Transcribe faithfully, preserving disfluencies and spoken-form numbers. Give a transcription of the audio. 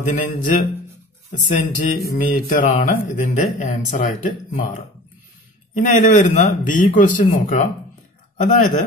പതിനഞ്ച് സെന്റിമീറ്റർ ആണ് ഇതിന്റെ ആൻസർ ആയിട്ട് മാറുക. ഇനി അതിൽ വരുന്ന ബി ക്വസ്റ്റ്യൻ നോക്കുക. അതായത്.